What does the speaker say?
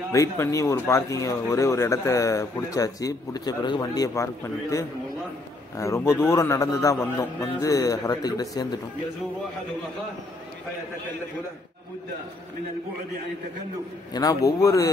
Wait பண்ணி ஒரு பார்க்கிங்கை ஒரே ஒரு இடத்த பிடிச்சாச்சு. பிடிச்ச பிறகு வண்டியை பார்க் பண்ணிவிட்டு ரொம்ப தூரம் நடந்து தான் வந்தோம். வந்து ஹரத்துக்கிட்ட சேர்ந்துட்டோம். ஏன்னா ஒவ்வொரு